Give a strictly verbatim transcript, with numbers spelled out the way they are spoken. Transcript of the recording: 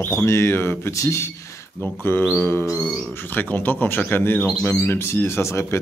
Premier euh, petit. Donc euh, je suis très content comme chaque année, donc même, même si ça se répète.